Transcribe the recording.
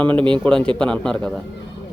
మేము కూడా అని చెప్పని అంటున్నారు కదా.